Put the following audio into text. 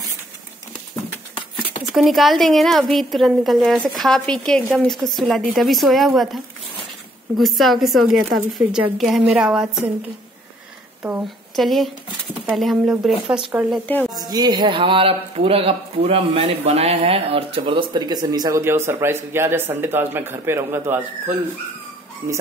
इसको निकाल देंगे ना अभी, तुरंत निकल जाएगा। ऐसे खा पी के एकदम इसको सुला दी थी। अभी सोया हुआ था, गुस्सा होके सो गया था, अभी फिर जग गया है मेरा आवाज़ सुन के। तो चलिए पहले हम लोग ब्रेकफास्ट कर लेते हैं। ये है हमारा पूरा का पूरा मैंने बनाया है और जबरदस्त तरीके से निशा को दिया सरप्राइज करके। आज है संडे, तो आज मैं घर पे रहूंगा, तो आज फुल निशा।